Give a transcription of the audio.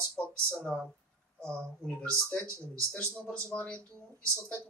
Подписа на университети, на Министерството на образованието и съответно.